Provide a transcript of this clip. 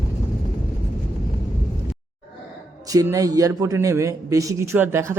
চেন্নাই এয়ারপোর্টে নেমে বেশি কিছু আর দেখাতে।